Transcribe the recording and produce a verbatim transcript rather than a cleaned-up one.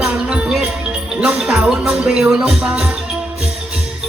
รามน้ำเพชร น้องเต๋า น้องเบล น้องบาส